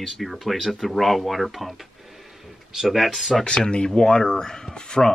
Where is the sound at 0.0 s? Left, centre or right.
Centre.